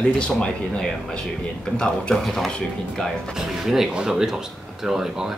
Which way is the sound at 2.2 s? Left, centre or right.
Centre.